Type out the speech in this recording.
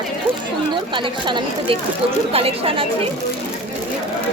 খুব সুন্দর কালেকশন, আমি তো দেখছি প্রচুর কালেকশন আছে।